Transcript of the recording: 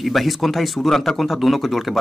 बहिष्कोण था, ये सुदूर अंतःकोण था, दोनों को जोड़ के।